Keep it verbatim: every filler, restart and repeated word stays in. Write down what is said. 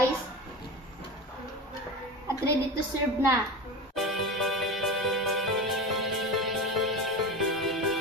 At ready to serve na.